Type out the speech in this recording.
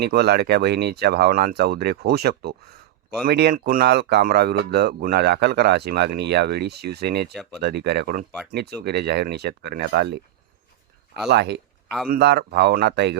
व लाडक्या बहिणीच्या भावनांचा उद्रेक होऊ शकतो. कॉमेडियन कुणाल कामराविरुद्ध गुन्हा दाखल करा, अशी मागणी यावेळी शिवसेनेच्या पदाधिकाऱ्याकडून पाटणी चौक येथे जाहीर निषेध करण्यात आला आहे. आमदार भावनाताई.